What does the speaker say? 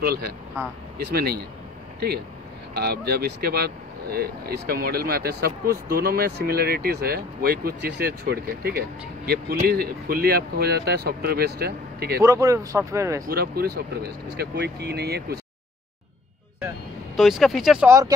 है, हाँ, इसमें नहीं है, ठीक है। आप जब इसके बाद इसका मॉडल में आते हैं, सब कुछ दोनों में सिमिलरिटीज़ है, वही कुछ चीज़ें छोड़ के, ठीक है। ये फुल्ली आपका हो जाता है सॉफ्टवेयर बेस्ड है, ठीक है, पूरा पूरी सॉफ्टवेयर बेस्ड, पूरा पूरी सॉफ्टवेयर बेस्ड, इसका कोई की नहीं है कुछ। तो इसका फीचर्स और क्या?